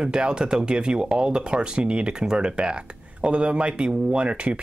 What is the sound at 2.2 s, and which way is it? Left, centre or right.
Speech, centre.